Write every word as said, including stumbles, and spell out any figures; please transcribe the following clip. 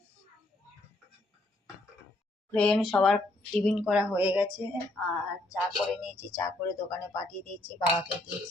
Friend, সবার tiffin করা হয়ে গেছে, আর চা করে নিয়েছি, চা করে দোকানে পাঠিয়ে দিয়েছি, বাবাকে দিয়েছি।